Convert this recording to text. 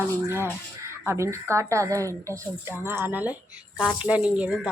அப்படின்னு காட்டாத என்கிட்ட சொல்லிட்டாங்க. அதனால் காட்டல, நீங்கள் எதுவும்.